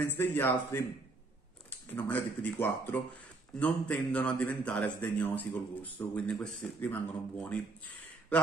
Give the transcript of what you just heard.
Degli altri, che non mangiati più di 4, non tendono a diventare sdegnosi col gusto, quindi questi rimangono buoni.